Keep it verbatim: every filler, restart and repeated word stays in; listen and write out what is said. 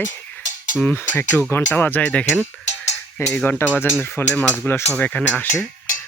একটু ঘন্টা বাজায় দেখেন, এই ঘন্টা বাজানোর ফলে মাছগুলো সব এখানে আসে।